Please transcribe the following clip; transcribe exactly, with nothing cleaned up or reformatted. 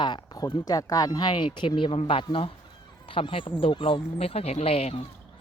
ผลจากการให้เคมีบำบัดเนาะ ทำให้กระดูกเราไม่ค่อยแข็งแรง